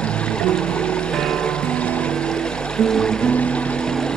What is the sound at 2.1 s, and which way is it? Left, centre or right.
Music, left.